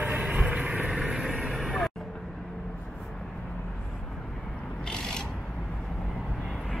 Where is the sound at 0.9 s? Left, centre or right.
Centre.